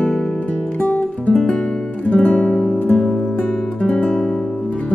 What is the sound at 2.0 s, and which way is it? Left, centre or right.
Music, left.